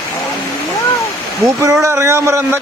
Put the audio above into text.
മൂപ്പരോട് ഇറങ്ങാൻ പറ. എന്താ?